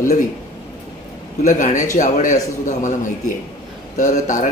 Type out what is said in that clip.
पल्लवी, तुला गाण्याची आवड आहे असं सुद्धा आम्हाला माहिती आहे. तर तारा.